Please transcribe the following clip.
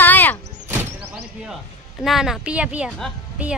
आया। ना ना, पिया पिया। पिया।